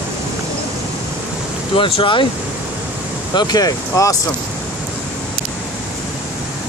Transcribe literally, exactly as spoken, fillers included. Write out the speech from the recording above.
Do you want to try? Okay, awesome.